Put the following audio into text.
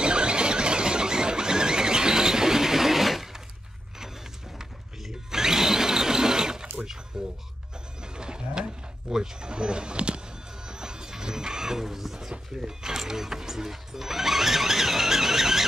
Блин. Очень плохо. А? Очень плохо. Зацепляет колесо.